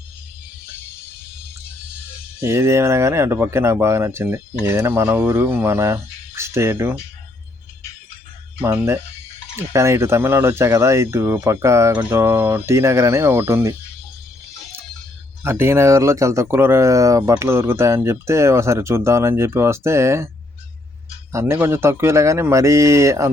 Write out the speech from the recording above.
ఏది ఏమైనా కానీ అటు పక్కే నాకు బాగా నచ్చింది. ఏదైనా మన ఊరు, మన స్టేటు మనదే. కానీ ఇటు తమిళనాడు వచ్చా కదా, ఇటు పక్క కొంచెం టీ నగర్ అని ఒకటి ఉంది. ఆ టీ నగర్లో చాలా తక్కువలో బట్టలు దొరుకుతాయని చెప్తే ఒకసారి చూద్దామని చెప్పి వస్తే అన్నీ కొంచెం తక్కువేలే కానీ మరీ.